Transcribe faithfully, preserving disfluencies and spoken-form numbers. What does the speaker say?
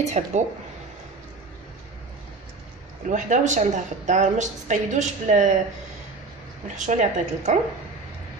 تحبوا، الوحدة واش عندها في الدار، مش تقيدوش بالحشوه اللي عطيت لكم.